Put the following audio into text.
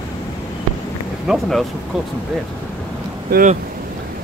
If nothing else, we've caught some bait. Yeah.